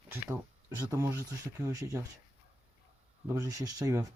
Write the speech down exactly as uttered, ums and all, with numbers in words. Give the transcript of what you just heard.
Czy to, że to może coś takiego się dziać. Dobrze się szczaiłem w